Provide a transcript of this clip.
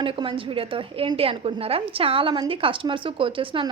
ఒక మంచి వీడియోతో. ఏంటి అనుకుంటున్నారా? చాలామంది కస్టమర్స్, కోచెస్ నన్ను.